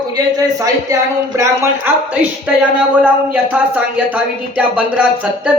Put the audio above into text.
पूजेचे साहित्य आणून ब्राह्मण आप्तइष्ट यांना बोलावून यथासांग यथाविधी त्या बंदरात सत्य.